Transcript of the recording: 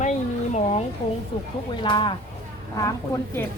ไม่มีหมองคงสุขทุกเวลา ถามคนเจ็บ